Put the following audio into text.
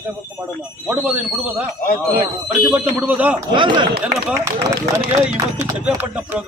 ಮಾಡೋಣ. ಬಿಡ್ಬೋದೇನು? ಬಿಡ್ಬೋದಾ? ಪ್ರತಿಭಟನೆ ಬಿಡ್ಬೋದಾ? ಏನಪ್ಪ, ನನಗೆ ಇವತ್ತು ಚನ್ನಪಟ್ಟಣ ಪ್ರೋಗ್ರಾಮ್.